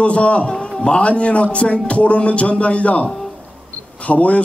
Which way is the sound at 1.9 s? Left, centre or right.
Left.